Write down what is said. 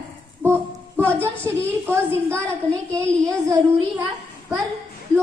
भोजन शरीर को जिंदा रखने के लिए जरूरी है, पर।